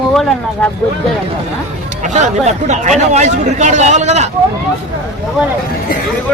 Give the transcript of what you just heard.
అట్లా నేను పట్టుకుంటా. ఆయన వాయిస్ కూడా రికార్డు కావాలి కదా.